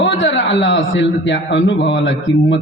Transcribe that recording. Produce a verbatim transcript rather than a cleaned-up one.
जर आला असेल तर त्या अनुभवाला किंमत.